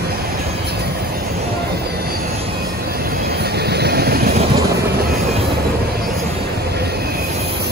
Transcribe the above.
(no speech)